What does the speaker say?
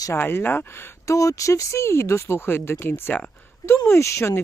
Повчальна, то чи всі її дослухають до кінця? Думаю, що не.